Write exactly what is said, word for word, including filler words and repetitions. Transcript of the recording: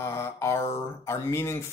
uh, are, are meaningful.